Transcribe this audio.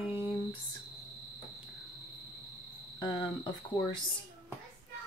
Of course,